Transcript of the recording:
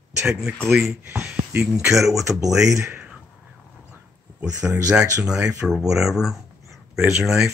Technically, you can cut it with a blade, with an X-Acto knife or whatever, razor knife.